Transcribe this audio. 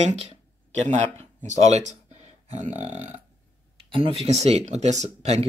Link, get an app, install it, and I don't know if you can see it, but there's Pangu